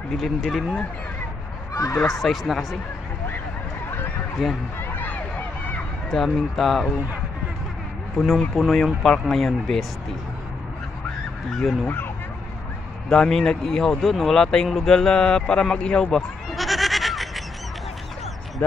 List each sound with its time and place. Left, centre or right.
0.2 s speech: centre
1.7 s a sound: left
2.0 s speech: centre
4.4 s speech: centre
4.7 s a sound: left
6.0 s speech: centre
8.4 s speech: centre
11.8 s speech: left
13.1 s speech: centre